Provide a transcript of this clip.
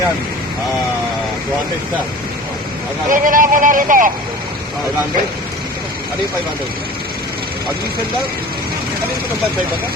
Yan. 200 na. Bigyan nyo na muna rito. 500? Ano yung 500? Pag diesel lang? Ano yung ng bantay ba?